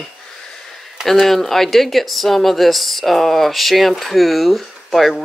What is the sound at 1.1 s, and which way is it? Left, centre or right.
Speech, centre.